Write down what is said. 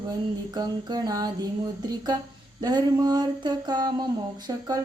वंदी कंकणादि मुद्रिका धर्म अर्थ काम मोक्ष.